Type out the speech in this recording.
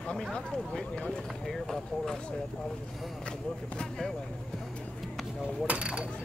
I mean, I told Whitney I didn't care, but I told her, I said, I was just telling her, I said, look, if we tell him, you know, what if he wants to